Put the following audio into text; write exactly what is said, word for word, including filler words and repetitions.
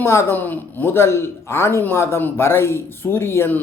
மாதம் முதல் ஆனி மாதம் வரை சூரியன்.